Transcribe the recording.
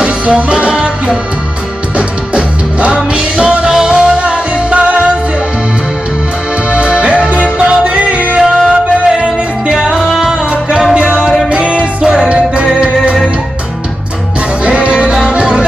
Hizo magia, aminoró la distancia. Bendito día veniste a cambiar mi suerte. El amor.